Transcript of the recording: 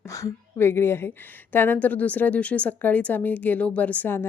वेगळी आहे. त्यानंतर दुसऱ्या दिवशी सकाळीच आम्ही गेलो बरसाना.